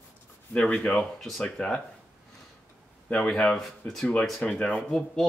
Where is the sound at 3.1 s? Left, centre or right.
Centre.